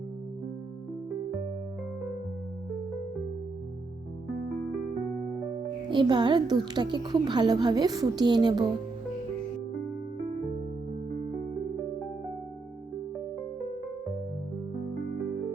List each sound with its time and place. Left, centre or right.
5.9 s a woman's voice: centre